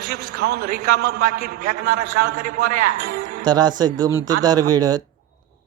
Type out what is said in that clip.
Chips खाऊन रिकाम पाकिट फेकणारा शाळकरी पोऱ्या. तर असं गमतीदार व्हिडिओ.